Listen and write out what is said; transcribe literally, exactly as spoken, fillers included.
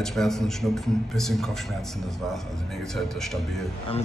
Schmerzen, Schnupfen, bisschen Kopfschmerzen, das war's. Also mir geht's heute stabil.